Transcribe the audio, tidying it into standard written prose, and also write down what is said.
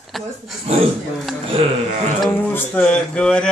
Потому что говоря.